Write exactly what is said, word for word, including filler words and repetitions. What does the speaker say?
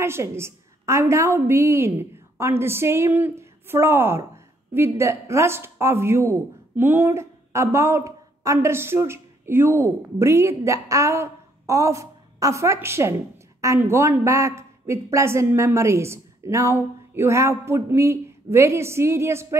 I would have been on the same floor with the rest of you, moved about, understood you, breathed the air of affection and gone back with pleasant memories. Now you have put me very serious questions.